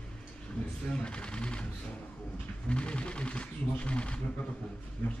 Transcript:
Сцена, Камінь, Оксана Хом. Фамилию я скину вашему протоколу. Я.